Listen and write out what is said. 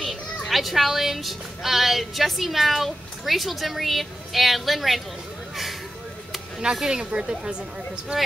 I challenge Jesse Mao, Rachel Dimmery, and Lynn Randall. You're not getting a birthday present or a Christmas. All right.